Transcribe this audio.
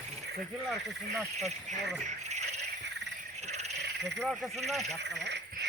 Çekil arkasından taş orada. Çekil arkasından.